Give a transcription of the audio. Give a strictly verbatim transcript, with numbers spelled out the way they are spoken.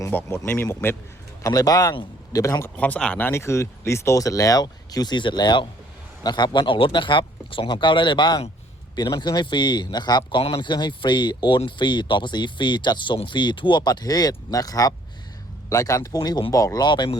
บอกหมดไม่มีหมกเม็ดทำอะไรบ้าง เดี๋ยวไปทำความสะอาดนะ นี่คือ restore เสร็จแล้ว คิว ซี เสร็จแล้ว นะครับ วันออกรถนะครับ สองสามเก้า ได้อะไรบ้าง เปลี่ยนน้ำมันเครื่องให้ฟรีนะครับกรองน้ำมันเครื่องให้ฟรี โอนฟรี ต่อภาษีฟรี จัดส่งฟรีทั่วประเทศนะครับ รายการพวกนี้ผมบอกล่อไป